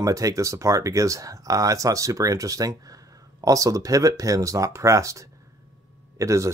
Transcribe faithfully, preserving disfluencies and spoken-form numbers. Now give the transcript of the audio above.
I'm gonna take this apart because uh, it's not super interesting. Also, the pivot pin is not pressed. It is a